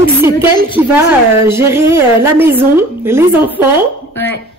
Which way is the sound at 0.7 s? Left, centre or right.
Centre.